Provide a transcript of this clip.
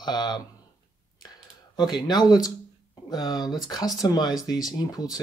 Okay, now let's customize these inputs